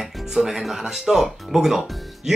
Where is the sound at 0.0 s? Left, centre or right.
Centre.